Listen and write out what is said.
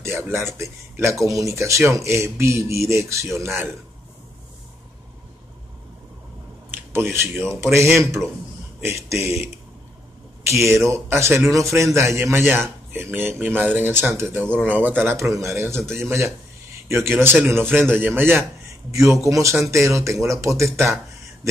De hablarte. La comunicación es bidireccional. Porque si yo, por ejemplo, quiero hacerle una ofrenda a Yemayá, que es mi madre en el santo, yo tengo coronado Batalá, pero mi madre en el santo es Yemayá. Yo quiero hacerle una ofrenda a Yemayá. Yo como santero tengo la potestad.